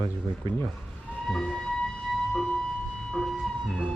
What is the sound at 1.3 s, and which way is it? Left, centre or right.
Vehicle, centre.